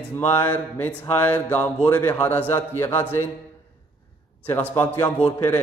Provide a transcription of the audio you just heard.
Մայր, մեծ հայր կամ որեւէ հարազատ եղած են ցեղասպանութեան որբերէն։